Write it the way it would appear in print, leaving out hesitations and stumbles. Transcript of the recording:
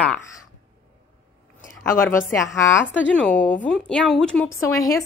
Agora, você arrasta de novo e a última opção é